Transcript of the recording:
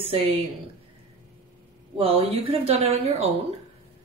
Saying, well, you could have done it on your own.